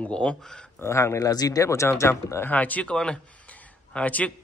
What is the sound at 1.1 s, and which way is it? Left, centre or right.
Speech, left.